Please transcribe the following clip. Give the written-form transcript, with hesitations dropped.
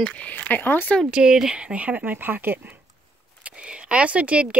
I also did, and I have it in my pocket, I also did